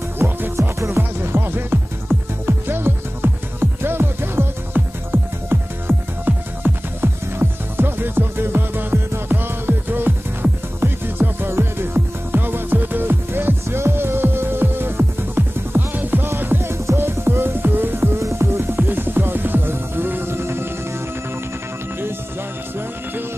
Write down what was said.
Walk and talk with the vibes and caution. Come on, come on, come on. Drop it, the vibe and then I call it crew. Pick it up already. Know what to do. It's you. I'm talking to destruction crew. Destruction crew.